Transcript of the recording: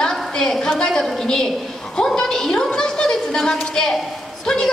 なって考えた時に、本当にいろんな人でつながって、とにか